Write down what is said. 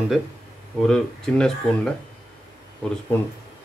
வந்து ஒரு சின்ன ஸ்பூனில் ஒரு ஸ்பூன்.